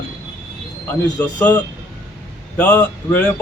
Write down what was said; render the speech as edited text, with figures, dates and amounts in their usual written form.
आणि जसं त्या वेळे.